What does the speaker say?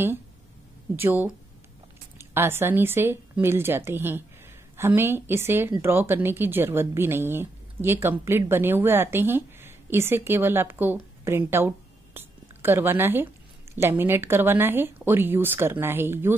जो आसानी से मिल जाते हैं। हमें इसे ड्रॉ करने की जरूरत भी नहीं है, ये कंप्लीट बने हुए आते हैं। इसे केवल आपको प्रिंट आउट करवाना है, लैमिनेट करवाना है और यूज करना है। यूज।